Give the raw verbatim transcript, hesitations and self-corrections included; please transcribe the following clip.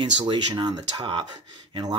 Insulation on the top, and a lot